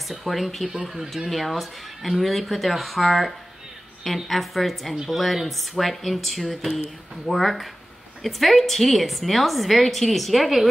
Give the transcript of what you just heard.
Supporting people who do nails and really put their heart and efforts and blood and sweat into the work. It's very tedious. Nails is very tedious. You gotta get